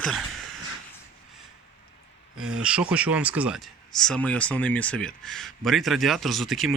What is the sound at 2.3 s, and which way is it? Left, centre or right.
Speech, right.